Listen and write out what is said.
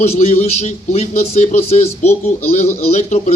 Можливіший вплив на цей процес з боку.